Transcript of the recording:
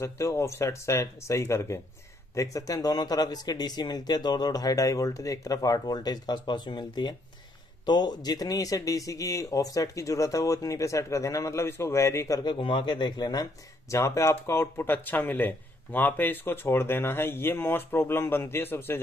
सकते हो offset set सही करके। देख सकते हैं दोनों तरफ इसके डीसी मिलती है, 2 2 2.5 2.5 वोल्टेज, एक तरफ 8 वोल्टेज के आसपास भी मिलती है। तो जितनी इसे डीसी की ऑफसेट की जरूरत है वो इतनी पे सेट कर देना, मतलब इसको वेरी करके घुमा के देख लेना है। जहाँ पे आपका आउटपुट अच्छा मिले वहां पे इसको छोड़ देना है। ये मोस्ट प्रॉब्लम बनती है सबसे।